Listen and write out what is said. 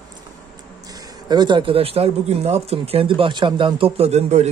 Evet arkadaşlar, bugün ne yaptım? Kendi bahçemden topladığım böyle